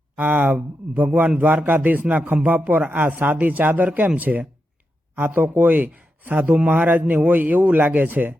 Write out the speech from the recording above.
આ ભગવાન દ્વારકાધીશના ખંભા પર આ સાદી ચાદર કેમ છે? આ તો કોઈ સાધુ મહારાજની હોય એવું લાગે છે.